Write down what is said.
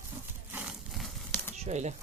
Şöyle.